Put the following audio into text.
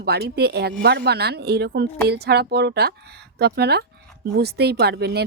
বাড়িতে একবার বানান এইরকম তেল ছাড়া পরোটা, তো আপনারা বুঝতেই পারবেন।